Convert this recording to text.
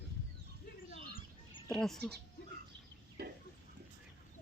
300۔